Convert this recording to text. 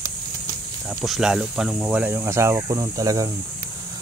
Tapos lalo pa nung mawala yung asawa ko noon, talagang.